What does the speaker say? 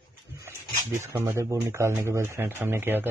इसका मदरबोर्ड निकालने के बाद फ्रेंड्स हमने क्या।